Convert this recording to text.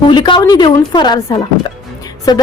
हुलकावणी देऊन फरार झाला होता. सदर.